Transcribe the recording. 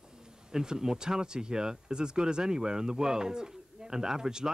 Infant mortality here is as good as anywhere in the world, and average